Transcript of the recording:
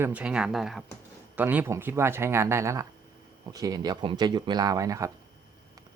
เริ่มใช้งานได้แล้วครับ ตอนนี้ผมคิดว่าใช้งานได้แล้วล่ะ โอเค เดี๋ยวผมจะหยุดเวลาไว้นะครับ